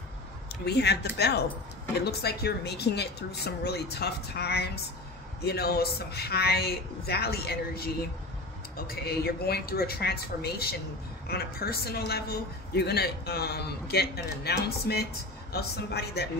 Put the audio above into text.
We have the Bell. It looks like you're making it through some really tough times, you know, some high valley energy. Okay, you're going through a transformation on a personal level. You're gonna get an announcement of somebody that